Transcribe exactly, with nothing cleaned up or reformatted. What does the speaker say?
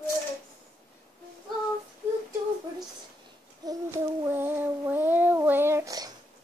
We love YouTubers in the where, where, where.